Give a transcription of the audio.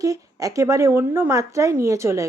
একেবারে অন্য মাত্রায় নিয়ে চলে।